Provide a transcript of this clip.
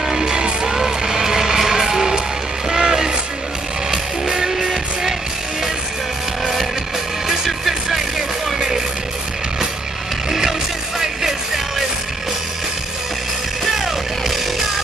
But it's true when the day is done. Get your fist right here for me. And go just like this, Dallas. Go!